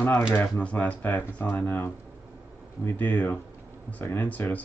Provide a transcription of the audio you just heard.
An autograph in this last pack, that's all I know. We do. Looks like an insert of